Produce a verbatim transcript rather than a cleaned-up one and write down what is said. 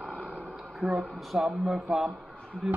Kør den samme frem.